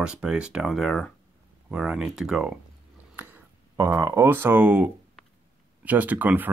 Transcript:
Space down there where I need to go. Also, just to confirm.